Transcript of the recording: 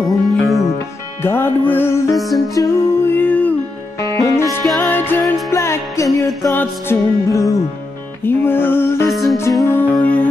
You. God will listen to you. When the sky turns black and your thoughts turn blue, He will listen to you.